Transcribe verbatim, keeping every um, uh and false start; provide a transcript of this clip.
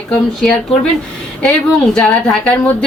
কম share করবেন এবং যারা ঢাকার মধ্যে।